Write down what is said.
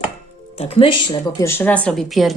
Tak myślę, bo pierwszy raz robię piernik.